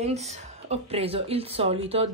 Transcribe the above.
Ho preso il solito.